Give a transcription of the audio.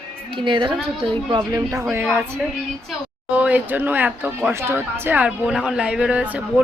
স্কিনে দেখেছো তো এই প্রবলেমটা হয়ে গেছে, তো এর জন্য এত কষ্ট হচ্ছে। আর বোন এখন লাইভে রয়েছে, বোন।